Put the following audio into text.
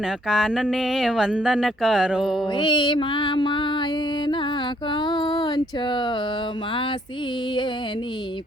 કાનને વંદન કરો. એ મામા એના કંસ, માસી એની.